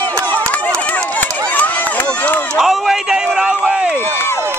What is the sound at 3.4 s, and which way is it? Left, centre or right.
Run, centre.